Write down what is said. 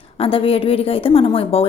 అంత వేడివేడిగా అయితే మనము బౌల్.